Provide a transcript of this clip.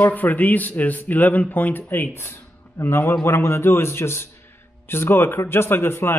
Torque for these is 11.8. And now what I'm going to do is just go just like the flange.